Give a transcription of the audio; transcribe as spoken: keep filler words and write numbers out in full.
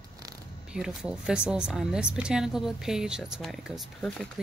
Beautiful thistles on this botanical book page. That's why it goes perfectly.